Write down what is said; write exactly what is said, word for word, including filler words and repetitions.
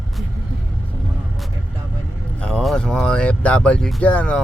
Sa mga O F W. Oo, sa mga O F W dyan, oh.